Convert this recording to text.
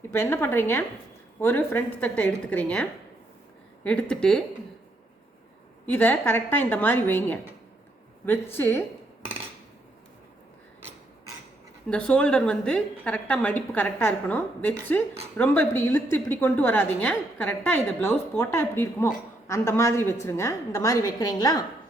இப்போ என்ன பண்ணுறீங்க, ஒரு ஃப்ரண்ட் தட்டை எடுத்துக்கிறீங்க. எடுத்துட்டு இதை கரெக்டாக இந்த மாதிரி வைங்க. வச்சு இந்த ஷோல்டர் வந்து கரெக்டாக மடிப்பு கரெக்டாக இருக்கணும். வச்சு ரொம்ப இப்படி இழுத்து இப்படி கொண்டு வராதிங்க. கரெக்டாக இதை ப்ளவுஸ் போட்டால் எப்படி இருக்குமோ அந்த மாதிரி வச்சுருங்க. இந்த மாதிரி வைக்கிறீங்களா?